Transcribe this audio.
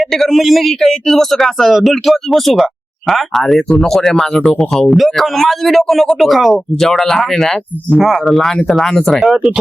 कर म्हणजे मी काय इथेच बसू का, असं डुलकी वाजत बसू का? अरे तू नको रे माझं डोकं खाऊ. डोकं खाऊ, माझं बी डोकं नको तू खाऊ. तू जेवढा लहान आहे ना, जरा लहान आहे तर लहानच राह. तू.